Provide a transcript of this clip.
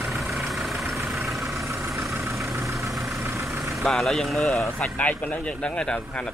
បាទឥឡូវយើងមើលសាច់ដែកប៉ុណ្ណឹងយើងដឹងហើយថាស្ថាន